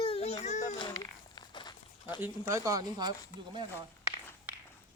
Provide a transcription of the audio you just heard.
แป๊บนึงลูกแป๊บนึง อ่ะอิงถอยก่อนอิงถอยอยู่กับแม่ก่อน